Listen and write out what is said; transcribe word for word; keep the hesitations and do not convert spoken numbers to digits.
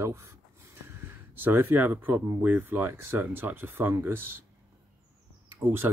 So if you have a problem with like certain types of fungus, also